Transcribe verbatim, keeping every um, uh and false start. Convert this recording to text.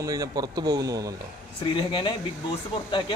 കഴിഞ്ഞാൽ പുറത്തു പോകുന്നു തോന്നുന്നുണ്ടോ? ശ്രീരേഖനെ ബിഗ് ബോസ് പുറത്താക്കിയ.